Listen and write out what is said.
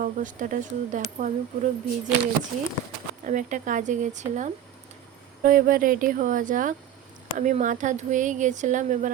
অবস্থাটা শুধু দেখো, আমি পুরো ভিজে গেছি। আমি একটা কাজে গেছিলাম। তো এবার রেডি হওয়া যাক। আমি মাথা ধুয়েই গেছিলাম, এবার।